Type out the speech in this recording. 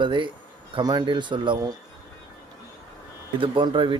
என்பதை கமெண்டில் சொல்லவும். இது போன்ற.